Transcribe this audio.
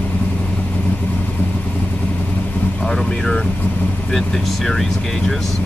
Autometer vintage series gauges.